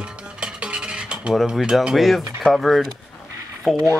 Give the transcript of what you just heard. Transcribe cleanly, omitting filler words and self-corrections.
What have we done? We have covered 4